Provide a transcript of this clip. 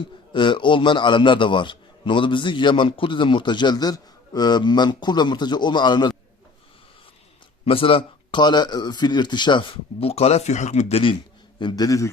Olmayan alemler de var. Normalde biz dedik ya menkul de murteceldir. Menkul ve murtecel olmayan alemler. Mesela kale fil irtişaf. Bu kale fi hükmü delil. Yani delil.